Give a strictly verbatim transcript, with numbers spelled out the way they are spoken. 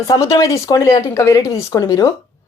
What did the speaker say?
సముద్రమే తీసుకోండి, లేదంటే ఇంకా వెరైటీ తీసుకోండి మీరు.